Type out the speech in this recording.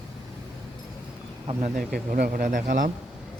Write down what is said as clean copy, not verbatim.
আপনাদেরকে ঘুরে ঘুরে দেখালাম।